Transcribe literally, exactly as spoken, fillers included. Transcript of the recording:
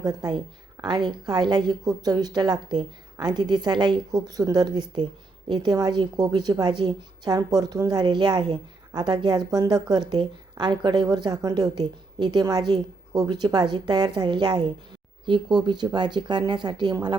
लागत नाही आणि खायलाही खूप चविष्ट लागते आणि ती दिसायलाही खूप सुंदर दिसते. इथे माझी कोबीची भाजी छान परतून झालेली आहे. आता गॅस बंद करते आणि कढईवर झाकण ठेवते. इथे माझी कोबीची भाजी तयार झालेली आहे. ही कोबीची भाजी करण्यासाठी मला.